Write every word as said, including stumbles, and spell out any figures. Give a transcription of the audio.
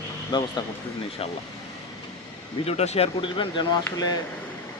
ব্যবস্থা করতেছেন ইনশাআল্লাহ। ভিডিওটা শেয়ার করে দিবেন যেন আসলে।